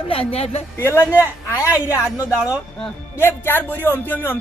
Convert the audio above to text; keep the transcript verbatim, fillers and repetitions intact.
એટલે અન્યાય એટલે? પેલા ને આયા હીરે આજનો દાડો હા. બે ચાર બોરીઓ અમથી અમથી.